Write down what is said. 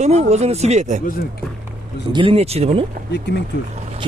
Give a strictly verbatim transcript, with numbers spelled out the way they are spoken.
O'zini свет i. O'ziniki. Yili nechi edi buni? Ikki ming to'rt.